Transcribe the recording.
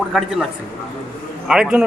গাড়িতে লাগছে। আরেকজন।